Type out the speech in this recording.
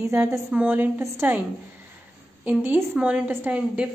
These are the small intestine. In these small intestine,